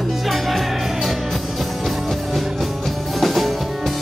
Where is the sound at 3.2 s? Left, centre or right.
Centre.